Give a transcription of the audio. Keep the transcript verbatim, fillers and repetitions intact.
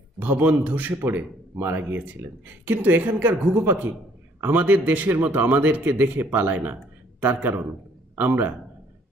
ভবন ধসে পড়ে মারা গিয়েছিলেন। কিন্তু এখানকার ঘুঘু পাখি আমাদের দেশের মতো আমাদেরকে দেখে পালায় না। তার কারণ আমরা।